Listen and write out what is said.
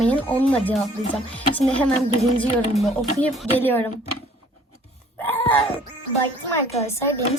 Onu da cevaplayacağım. Şimdi hemen birinci yorumumu okuyup geliyorum. Baktım arkadaşlar, demiş.